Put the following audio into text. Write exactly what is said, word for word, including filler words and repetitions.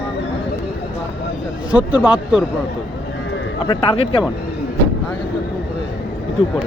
সত্তর বাহাত্তর পর্যন্ত। আপনার টার্গেট কেমন? একটু উপরে।